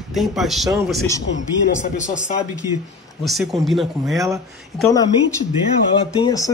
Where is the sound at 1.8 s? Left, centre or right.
Left.